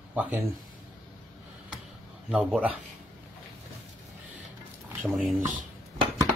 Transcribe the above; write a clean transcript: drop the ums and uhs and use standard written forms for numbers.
Whack in another butter, some onions.